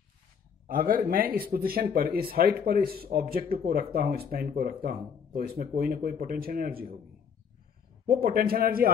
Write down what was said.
अगर मैं इस पोजीशन पर, इस हाइट पर इस ऑब्जेक्ट को रखता हूं, इस पेन को रखता हूं, तो इसमें कोई ना कोई पोटेंशियल एनर्जी होगी। वो पोटेंशियल एनर्जी।